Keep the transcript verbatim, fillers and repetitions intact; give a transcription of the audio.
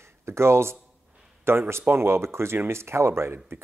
The girls don't respond well because you're miscalibrated.